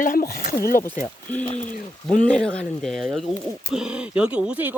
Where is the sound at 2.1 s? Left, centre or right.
Centre.